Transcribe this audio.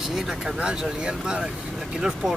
Piscina, canal, salía al mar, aquí los